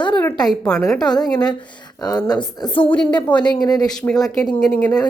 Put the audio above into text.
വേറൊരു ടൈപ്പാണ് കേട്ടോ. അതിങ്ങനെ സൂര്യന്റെ പോലെ ഇങ്ങനെ രശ്മികളൊക്കെ ഇങ്ങനെ ഇങ്ങനെ.